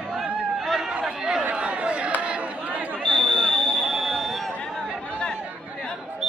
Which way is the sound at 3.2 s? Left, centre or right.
Centre.